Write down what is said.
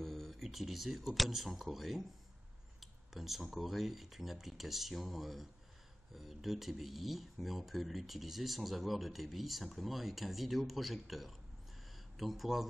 Utiliser OpenSankoré. OpenSankoré est une application de TBI, mais on peut l'utiliser sans avoir de TBI, simplement avec un vidéoprojecteur. Donc pour